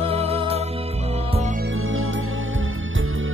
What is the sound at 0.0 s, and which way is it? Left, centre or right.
Music, right.